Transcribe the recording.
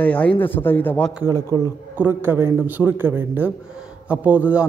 5% வாக்குகளுக்குள் குறுக்க வேண்டும், சுருக்க வேண்டும். அப்போதுதான்.